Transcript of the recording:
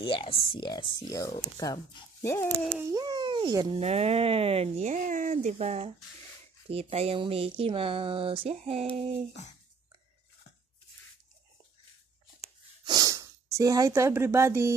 Yes, yo, come. Yay, yay, ganun. Yan, di ba? Kita yung Mickey Mouse. Yay! Say hi to everybody.